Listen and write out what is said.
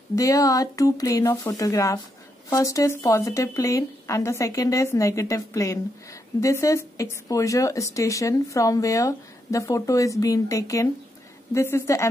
There are two planes of photograph. First is positive plane and the second is negative plane. This is exposure station from where the photo is being taken. This is the